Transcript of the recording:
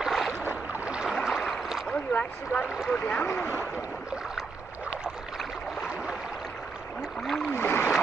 Oh, you actually got him to go down a little bit. Where are you?